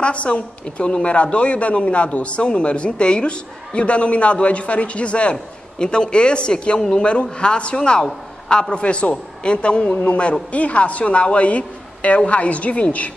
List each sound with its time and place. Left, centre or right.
0.0 s a woman's voice: left